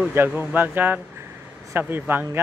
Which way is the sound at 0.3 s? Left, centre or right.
Right.